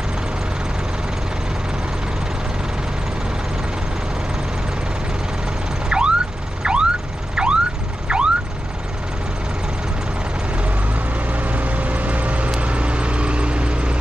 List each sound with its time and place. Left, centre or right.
5.9 s vehicle: right
8.1 s car alarm: right
10.6 s vehicle: right